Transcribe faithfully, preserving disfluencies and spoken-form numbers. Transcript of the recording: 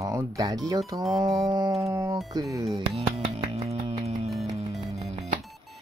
ラジオトーク。イエーイ。